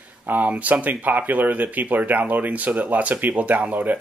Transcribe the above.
Something popular that people are downloading so that lots of people download it.